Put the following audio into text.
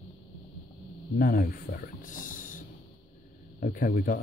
Nanofarads. Okay, we got